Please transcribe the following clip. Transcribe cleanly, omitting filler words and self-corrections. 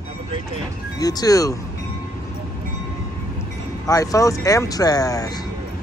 Have a great day. You too. All right, folks, Amtrak.